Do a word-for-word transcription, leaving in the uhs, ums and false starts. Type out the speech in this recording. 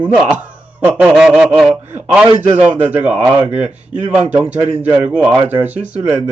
아, 죄송합니다. 제가 아, 그냥 일반 경찰인 줄 알고 아, 제가 실수를 했네요.